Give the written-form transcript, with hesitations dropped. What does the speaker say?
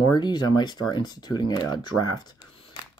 Minorities, I might start instituting a draft.